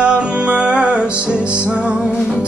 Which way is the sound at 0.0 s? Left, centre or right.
Right.